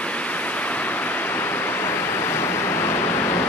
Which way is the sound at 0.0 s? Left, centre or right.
Left.